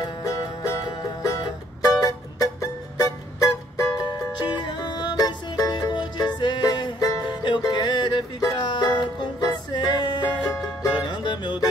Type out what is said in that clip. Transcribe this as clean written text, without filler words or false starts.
Te amo e sempre vou dizer, eu quero é ficar com você. Orando a meu Deus.